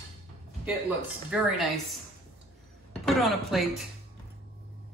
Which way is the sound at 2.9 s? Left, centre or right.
Centre.